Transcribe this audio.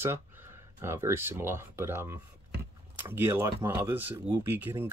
Very similar, but yeah, like my others, it will be getting